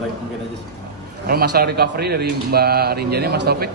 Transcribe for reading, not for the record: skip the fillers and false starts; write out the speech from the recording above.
Baik mungkin aja sih. Kalau masalah recovery dari Mbak Rinjani, Mas Taufik?